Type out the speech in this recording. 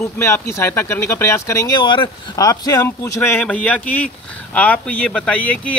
रूप में आपकी सहायता करने का प्रयास करेंगे। और आपसे हम पूछ रहे हैं भैया कि आप ये बताइए कि